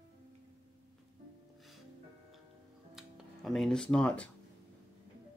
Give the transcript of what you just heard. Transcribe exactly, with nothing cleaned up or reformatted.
I mean, it's not.